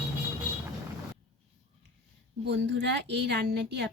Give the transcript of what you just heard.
বন্ধুরা, এই রান্নাটি।